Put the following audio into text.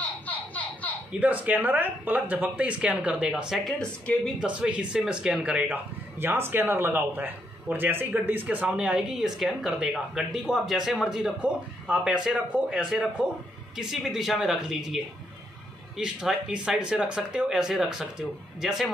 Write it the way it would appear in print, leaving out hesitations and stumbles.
इधर स्कैनर है, पलक झपकते ही स्कैन कर देगा। सेकंड्स के भी 10वें हिस्से में स्कैन करेगा। यहाँ स्कैनर लगा होता है और जैसे ही गड्डी इसके सामने आएगी ये स्कैन कर देगा। गड्डी को आप जैसे मर्जी रखो, आप ऐसे रखो, ऐसे रखो, किसी भी दिशा में रख लीजिए। इस साइड से रख सकते हो, ऐसे रख सकते हो, जैसे।